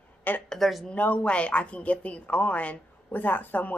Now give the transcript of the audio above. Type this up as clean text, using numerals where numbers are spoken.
And there's no way I can get these on without someone.